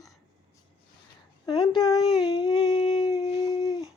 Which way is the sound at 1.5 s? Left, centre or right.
Centre.